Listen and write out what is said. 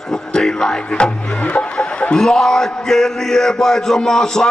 कुत्ते लाग, लाख के लिए भाई जमा सा।